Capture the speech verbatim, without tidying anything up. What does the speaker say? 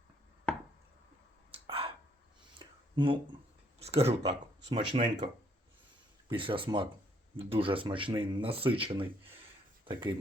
Ну, скажу так, смачненько. Після смак дуже смачний, насичений. Такий.